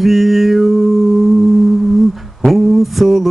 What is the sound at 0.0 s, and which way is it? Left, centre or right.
Music, centre.